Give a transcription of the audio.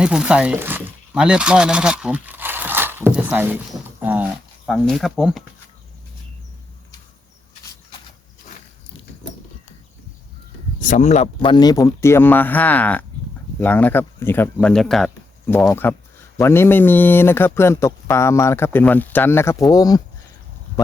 ให้ผมใส่ มาเรียบร้อยแล้วนะครับ ผมจะใส่ ฝั่งนี้ครับผม สำหรับวันนี้ผมเตรียมมา5หลังนะครับนี่ครับบรรยากาศบ่อครับ วันนี้ไม่มีนะครับเพื่อนตกปลามานะครับเป็นวันจันทร์นะครับผม